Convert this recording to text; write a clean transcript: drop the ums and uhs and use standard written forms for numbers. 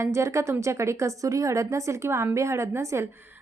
आणि जर का तुमच्याकडे कस्तुरी हळद नसेल किंवा आंबे हळद नसेल.